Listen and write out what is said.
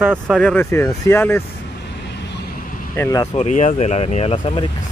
Estas áreas residenciales en las orillas de la Avenida de las Américas.